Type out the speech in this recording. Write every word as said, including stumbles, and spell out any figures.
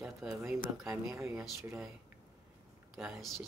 Up a rainbow chimera yesterday. Guys, did